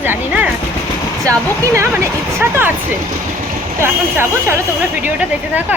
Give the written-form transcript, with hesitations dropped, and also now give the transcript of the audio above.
জানি না যাবো কি না, মানে ইচ্ছা তো আছে, তো এখন যাবো। চলো তোমরা ভিডিওটা দেখতে থাকো।